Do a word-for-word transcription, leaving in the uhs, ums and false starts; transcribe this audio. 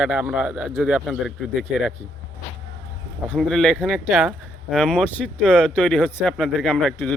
আমরা যদি আপনাদের একটু দেখিয়ে রাখি। আলহামদুলিল্লাহ, এখানে একটা মসজিদ তৈরি হচ্ছে, আপনাদেরকে আমরা একটু।